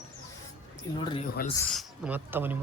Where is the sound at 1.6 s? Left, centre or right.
Centre.